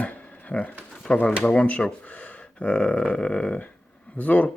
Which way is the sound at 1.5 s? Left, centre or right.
Left.